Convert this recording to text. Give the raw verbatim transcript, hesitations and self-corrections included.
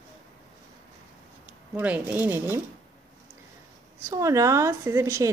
Burayı da iğneleyeyim. Sonra size bir şey